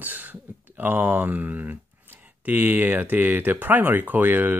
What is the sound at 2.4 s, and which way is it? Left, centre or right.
Speech, right.